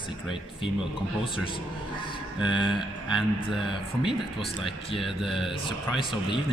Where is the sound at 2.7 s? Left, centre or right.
Centre.